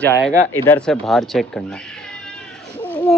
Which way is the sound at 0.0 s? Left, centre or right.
Centre.